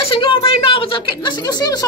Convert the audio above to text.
Listen, you already know I was up. Listen, you see what's